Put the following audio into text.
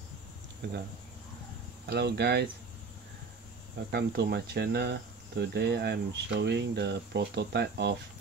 Hello guys, welcome to my channel. Today I'm showing the prototype of